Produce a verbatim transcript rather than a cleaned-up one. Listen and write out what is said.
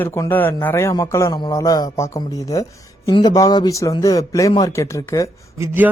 கொண்ட நிறையா மக்களை நம்மளால் பார்க்க முடியுது. இந்த பாகா பீச்சில் வந்து ப்ளே மார்க்கெட் இருக்குது. வித்யா.